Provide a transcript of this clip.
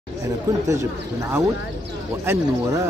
أنا كنت جبت ونعاود وأنه.